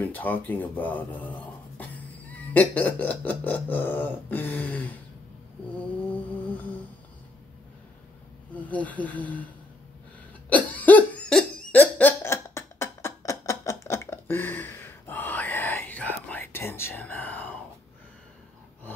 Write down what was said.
Talking about Oh yeah, you got my attention now.